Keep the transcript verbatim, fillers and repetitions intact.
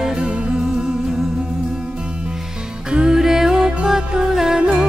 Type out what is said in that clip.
るクレオパトラの。